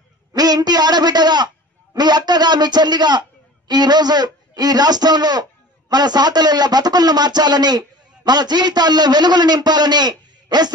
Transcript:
మీ ఇంటి ఆడబిడ్డగా, మీ అక్కగా, మీ చెల్లిగా ఈ రోజు ఈ రాష్ట్రంలో మన సాకలుల బతుకులను మార్చాలని, మన జీవితాల్లో వెలుగులు నింపాలని.